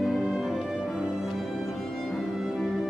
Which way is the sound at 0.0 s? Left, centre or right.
Centre.